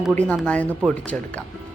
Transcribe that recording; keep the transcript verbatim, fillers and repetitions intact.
കൂടി നന്നായി ഒന്ന് പൊടിച്ചെടുക്കാം.